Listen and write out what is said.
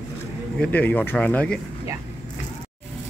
Good deal. You gonna try a nugget? Yeah.